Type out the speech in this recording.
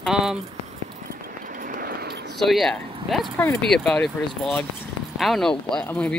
So yeah, that's probably gonna be about it for this vlog. I don't know what I'm gonna be